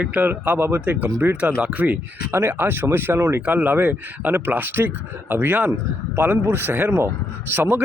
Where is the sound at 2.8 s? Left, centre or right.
Right.